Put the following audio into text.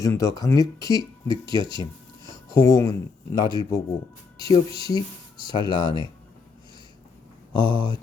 요즘 더 강력히 느껴짐. 허공은 나를 보고 티없이 살라 하네. 아,